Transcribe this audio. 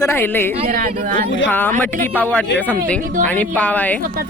राहिले. हा मटकी पाव वाटते समथिंग आणि पाव आहे.